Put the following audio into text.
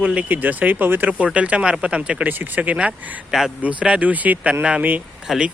बोलले की जसंही पवित्र पोर्टलच्या मार्फत आमच्याकडे शिक्षक येणार, त्या दुसऱ्या दिवशी त्यांना आम्ही खाली.